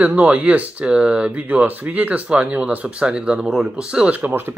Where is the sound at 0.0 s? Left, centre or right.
Right.